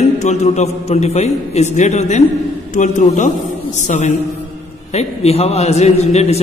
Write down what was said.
12th root of 25 is greater than 12th root of 7, right? We have arranged in the